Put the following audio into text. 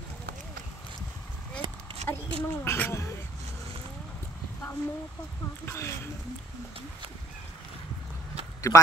Hari ini ngomong. Kamu apa aku ngomong.